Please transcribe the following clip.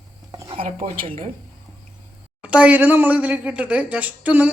അരപ്പ് വെച്ചിട്ടുണ്ട്. തൈര് നമ്മൾ ഇതിലേക്ക് ഇട്ടിട്ട് ജസ്റ്റ് ഒന്ന്